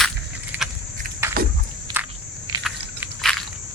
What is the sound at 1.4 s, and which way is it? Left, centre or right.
Walk, right.